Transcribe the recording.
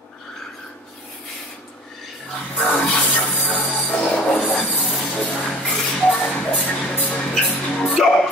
Go!